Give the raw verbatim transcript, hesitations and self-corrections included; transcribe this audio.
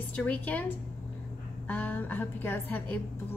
Easter weekend. Um, I hope you guys have a